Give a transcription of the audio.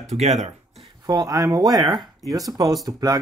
Together. For I'm aware, you're supposed to plug